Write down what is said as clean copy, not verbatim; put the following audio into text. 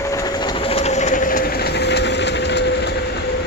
(no speech)